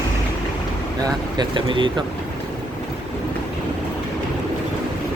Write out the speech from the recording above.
Kaya, akyat kami dito.